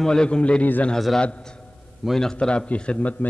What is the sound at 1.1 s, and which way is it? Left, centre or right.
Speech, centre.